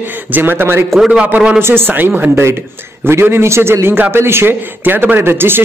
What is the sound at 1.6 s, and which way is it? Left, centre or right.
A man's voice, right.